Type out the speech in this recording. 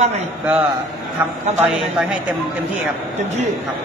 ว่าไง ก็ทำต่อยให้เต็มที่ครับ เต็มที่ ครับ